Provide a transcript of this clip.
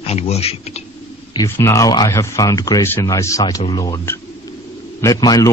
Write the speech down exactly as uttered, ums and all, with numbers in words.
And worshipped. If now I have found grace in thy sight, O Lord, let my Lord.